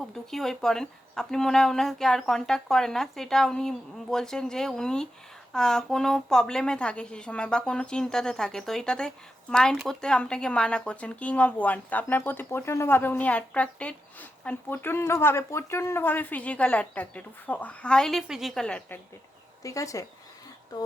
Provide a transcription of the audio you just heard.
খুব দুঃখী হয়ে পড়েন। আপনি মনে হয় ওনাকে আর কন্ট্যাক্ট করেন না, সেটা উনি বলছেন যে উনি কোনো প্রবলেমে থাকে সেই সময় বা কোনো চিন্তাতে থাকে, তো এটাতে মাইন্ড করতে আপনাকে মানা করছেন। King of wands, আপনার প্রতি প্রচণ্ডভাবে উনি অ্যাট্রাক্টেড অ্যান্ড প্রচণ্ডভাবে প্রচণ্ডভাবে physical attracted, highly physical attracted, ঠিক আছে? তো।